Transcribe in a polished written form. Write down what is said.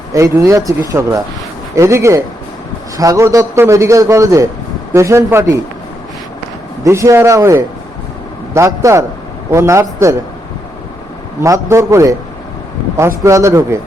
এই জুনিয়র চিকিৎসকরা। এদিকে সাগর দত্ত মেডিকেল কলেজে পেশেন্ট পার্টি দিশেহারা হয়ে ডাক্তার ও নার্সদের মারধর করে হসপিটালে ঢোকে।